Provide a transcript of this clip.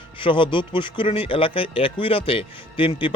সহ দুধ পুষ্করিণী এলাকায় একই রাতে তিনটি।